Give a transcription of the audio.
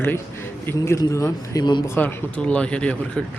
இங்கிருந்து தான் இமாம் புகாரி ரஹ்மத்துல்லாஹி அலைஹி அவர்கள்.